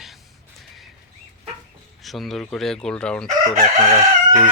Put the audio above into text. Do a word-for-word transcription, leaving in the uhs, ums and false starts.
সুন্দর করে গোল রাউন্ড করে আপনারা।